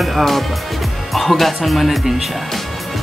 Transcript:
Hugasan mo na din siya.